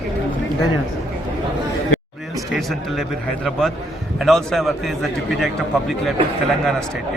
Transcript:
ಧನ್ಯವಾದ. State Central Library, Hyderabad, and also I work as the Deputy Director of Public Library, Telangana State.